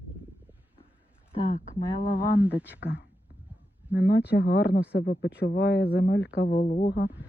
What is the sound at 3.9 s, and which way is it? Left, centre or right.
Speech, left.